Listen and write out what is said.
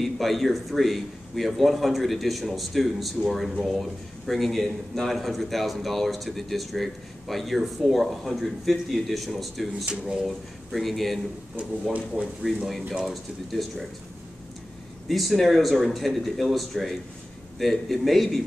By year 3, we have 100 additional students who are enrolled, bringing in $900,000 to the district. By year 4, 150 additional students enrolled, bringing in over $1.3 million to the district. These scenarios are intended to illustrate that it may be